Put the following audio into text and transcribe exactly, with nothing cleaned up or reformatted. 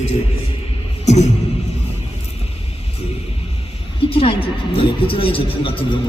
이제 그 피트라인 제품. 네, 피트라인 제품 같은 경우.